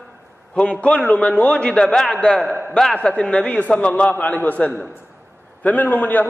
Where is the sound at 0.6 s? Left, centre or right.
Centre.